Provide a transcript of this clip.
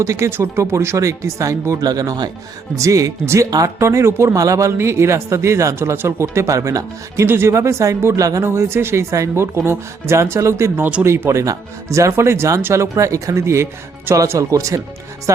দিকে ছোট্ট পরিসরে একটি সাইনবোর্ড লাগানো হয় যে 8 টনের উপর মালামাল নিয়ে এই রাস্তা দিয়ে যান চলাচল করতে পারবে না। কিন্তু যেভাবে সাইনবোর্ড লাগানো হয়েছে, সেই সাইনবোর্ড কোনো যান চালকদের নজরেই পড়ে না, যার ফলে যান চালকরা এখানে দিয়ে চলাচল করছেন।